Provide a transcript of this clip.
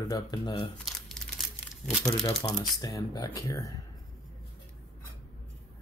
We'll put it up on a stand back here.